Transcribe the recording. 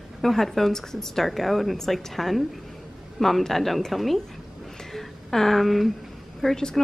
No headphones because it's dark out and it's like 10. Mom and Dad don't kill me. We're just gonna